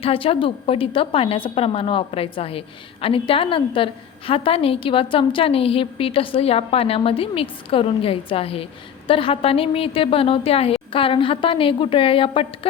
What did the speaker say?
पिठाच्या दुप्पट इथं पाण्याचं प्रमाण वापरायचं आहे आणि त्यानंतर हाताने किंवा चमच्याने हे पीठ असं या पाण्यामध्ये मिक्स करून घ्यायचं आहे. तर हाताने मी इथे बनवते आहे, कारण हाताने गुठळ्या या पटकन.